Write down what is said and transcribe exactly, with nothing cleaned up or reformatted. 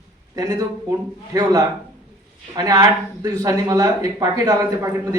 त्याने तो फोन ठेवला आणि आठ दिवसांनी मला एक पाकिट आला. त्या पाकिटमध्ये.